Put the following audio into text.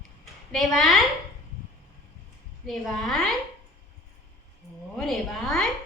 Revan, Revan, oh Revan.